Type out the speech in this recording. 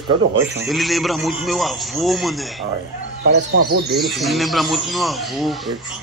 Todo roxo. Ele lembra muito meu avô, mané. Olha. Parece com o avô dele, Ele lembra muito meu avô.